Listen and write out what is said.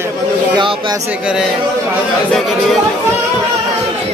कि आप ऐसे करें, लेकिन ये।